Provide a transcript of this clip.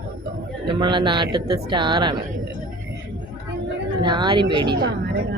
നമ്മളെ നാട്ടിലത്തെ സ്റ്റാറാണ്. ആരും പേടിയില്ല.